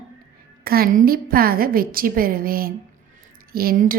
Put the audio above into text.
கண்டிப்பாக வெற்றி பெறுவேன் என்று.